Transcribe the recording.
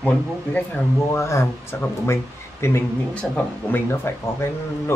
Muốn quý khách hàng mua hàng sản phẩm của mình thì những sản phẩm của mình nó phải có cái nội.